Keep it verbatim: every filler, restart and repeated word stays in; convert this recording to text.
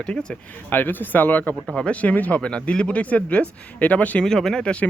ঠিক আছে? আর এটা হচ্ছে সালোয়ার কাপড়টা হবে, সেমিজ হবে না। দিল্লি বুটিক্সের ড্রেস, এটা আবার সেমিজ হবে না, এটা।